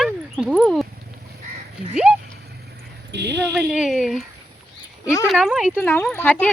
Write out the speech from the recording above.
ভূ। এই যে, উলি বাবালে। এই তো নামো, এই তো নামো, হাতি।